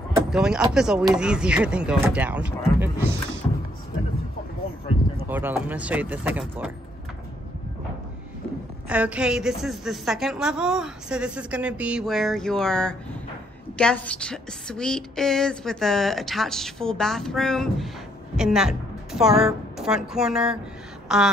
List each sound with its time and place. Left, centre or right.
0.1 s a woman's voice: centre
3.4 s a sound: centre
5.3 s a woman's voice: centre
8.8 s a woman's voice: centre